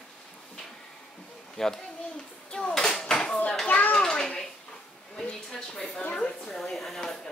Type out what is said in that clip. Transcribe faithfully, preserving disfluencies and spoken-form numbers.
Yeah. Oh, that wait, wait, wait, wait. When you touch my bones, it's really, I know it's gonna.